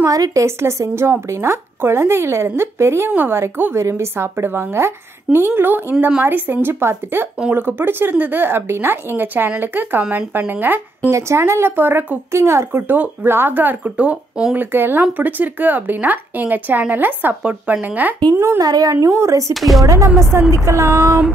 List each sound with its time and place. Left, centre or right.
0.1 s speech: right
0.6 s a woman's voice: right
11.1 s a woman's voice: right
18.3 s a woman's voice: right
18.6 s speech: right
19.5 s speech: centre
19.8 s speech: right